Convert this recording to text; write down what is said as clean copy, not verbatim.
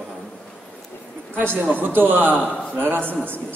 歌詞でも本当はララソング好きで。